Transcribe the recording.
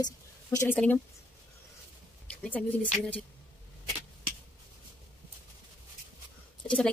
Moisturise करेंगे हम। Next I am using this aloe vera gel. अच्छे से अप्लाई।